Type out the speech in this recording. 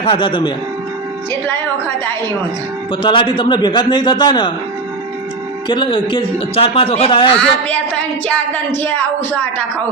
ખાધા તમે? કેટલાય વખત આવી હું તો. પણ તલાટી તમને ભેગા જ નહીં થતા ને? કેટલા કે 4-5 વખત આવ્યા છે? 2, 3, 4 દન થી આવું છું, આટા ખાઉં.